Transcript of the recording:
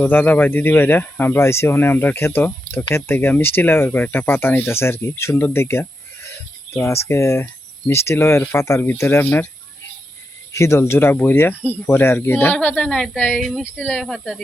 তো দাদা ভাই দিদি ভাইরা, আমরা আইসি ওখানে আমরা খেত। তো ক্ষেত থেকে মিষ্টি লাউয়ের কয়েকটা পাতা নিতেছে আর কি, সুন্দর দেখে। তো আজকে মিষ্টি লাউয়ের পাতার ভিতরে আপনার হিদল জোড়া বইরিয়া পরে আর কি এটা। পাতা নাই, তাই মিষ্টি লাউয়ের পাতা।